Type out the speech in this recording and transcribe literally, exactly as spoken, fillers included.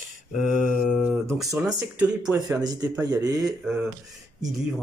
Euh, donc sur l'insecterie point F R, n'hésitez pas à y aller. Euh, ils livrent.